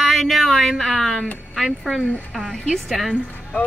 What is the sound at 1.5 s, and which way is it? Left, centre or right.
A woman's voice, centre.